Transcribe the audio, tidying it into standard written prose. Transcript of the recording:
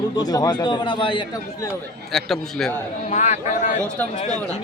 দশটা বুঝতে হবে না ভাই, একটা বুঝলে হবে। একটা বুঝলে হবে। 10টা বুঝতে হবে না।